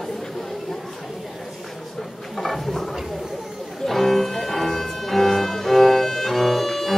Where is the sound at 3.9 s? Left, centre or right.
Centre.